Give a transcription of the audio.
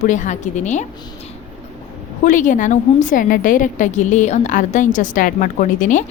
ಪುಡಿ ಹಾಕಿದ್ದೀನಿ. ಹುಳಿಗೆ ನಾನು ಹುಣಸೆ ಹಣ್ಣು ಡೈರೆಕ್ಟಾಗಿ ಇಲ್ಲಿ ಒಂದು ಅರ್ಧ ಇಂಚಷ್ಟು ಆ್ಯಡ್ ಮಾಡ್ಕೊಂಡಿದ್ದೀನಿ.